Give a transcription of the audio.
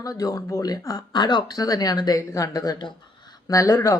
John poly ആ ഡോക്ടറിനെ തന്നെയാണ് ദയയിൽ കണ്ടത് കേട്ടോ. നല്ലൊരു.